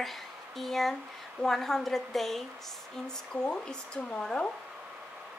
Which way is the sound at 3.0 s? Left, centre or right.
Centre.